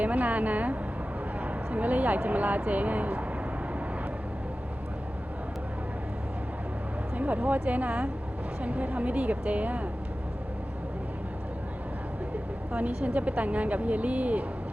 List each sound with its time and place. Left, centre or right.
0.0 s speech: right
7.2 s speech: right
13.1 s speech: right